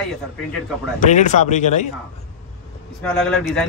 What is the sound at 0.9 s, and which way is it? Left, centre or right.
Speech, centre.